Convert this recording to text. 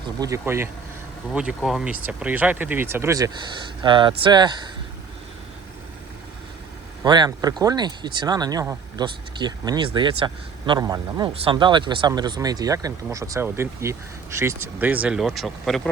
З будь-якого місця. Приїжджайте, дивіться, друзі, це варіант прикольний, і ціна на нього досить таки, мені здається, нормальна. Ну, сандалить, ви самі розумієте, як він, тому що це 1,6 дизельочок. Перепрошую.